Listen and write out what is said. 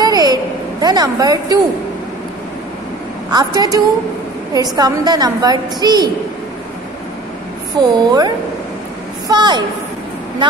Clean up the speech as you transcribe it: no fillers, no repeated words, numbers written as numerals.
It, the number 2. After 2, here comes the number 3, 4, 5. Now